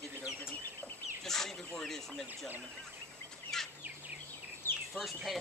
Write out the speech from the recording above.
Get it over. Just leave it where it is a minute, gentlemen. First pass.